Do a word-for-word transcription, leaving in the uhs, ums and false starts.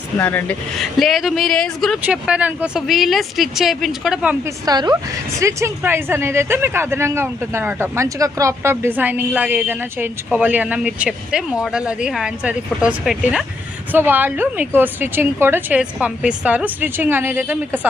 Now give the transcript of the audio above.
ఇస్తున్నారండి. లేదు, మీరు ఏజ్ గ్రూప్ చెప్పారు అనుకో, సో వీళ్ళే స్టిచ్ చేయించి కూడా పంపిస్తారు. స్టిచ్చింగ్ ప్రైస్ అనేది అయితే మీకు అదనంగా ఉంటుంది అనమాట. మంచిగా crop top designing లాగా ఏదైనా చేయించుకోవాలి అన్న మీరు చెప్తే, మోడల్ అది, హ్యాండ్స్ అది, ఫొటోస్ పెట్టిన, సో వాళ్ళు మీకు స్టిచ్చింగ్ కూడా చేసి పంపిస్తారు. స్టిచ్చింగ్ అనేది అయితే మీకు.